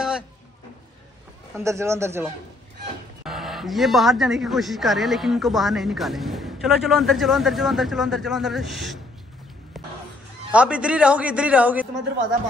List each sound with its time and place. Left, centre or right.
1.6 s speech: centre
3.3 s speech: centre
9.8 s a sound: centre
10.5 s speech: centre